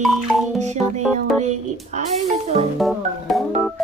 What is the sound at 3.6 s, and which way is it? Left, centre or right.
Organ, centre.